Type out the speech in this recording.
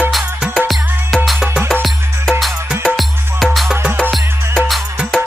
ना हो जाए। दिल दरिया में तूफान आया रे मैं।